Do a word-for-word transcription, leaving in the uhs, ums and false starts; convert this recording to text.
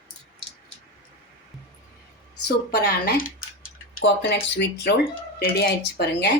சூப்பரான coconut sweet role ready ஆயிடுச்சு பாருங்கள்.